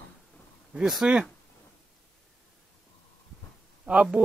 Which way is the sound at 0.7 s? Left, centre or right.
Centre.